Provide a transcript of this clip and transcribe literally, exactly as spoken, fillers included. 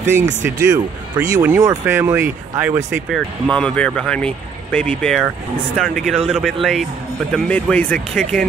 Things to do for you and your family. Iowa State Fair, Mama Bear behind me, Baby Bear. It's starting to get a little bit late, but the Midway's a kicking.